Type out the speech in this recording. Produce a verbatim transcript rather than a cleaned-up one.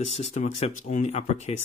The system accepts only uppercase.